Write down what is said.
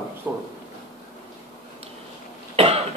Sort of.